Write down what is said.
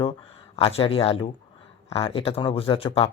আচারি আলু। আর এটা তোমরা বুঝতে পারছো।